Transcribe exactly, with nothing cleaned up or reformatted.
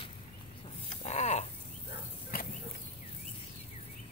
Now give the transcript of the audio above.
Ah!